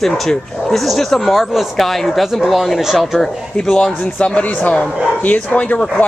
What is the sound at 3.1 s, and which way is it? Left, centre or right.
Speech, centre.